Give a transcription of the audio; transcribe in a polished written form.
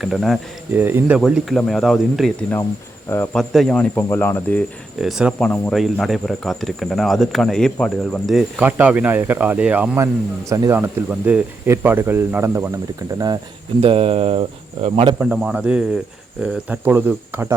இருக்கின்றன. இந்த வெள்ளிக்கிழமை, அதாவது இன்றைய தினம் பத்த யானை பொங்கலானது சிறப்பான முறையில் நடைபெற காத்திருக்கின்றன. அதற்கான ஏற்பாடுகள் வந்து காட்டா விநாயகர் ஆலய அம்மன் சன்னிதானத்தில் வந்து ஏற்பாடுகள் நடந்த வண்ணம் இருக்கின்றன. இந்த மடப்பண்டமானது தற்பொழுது காட்டா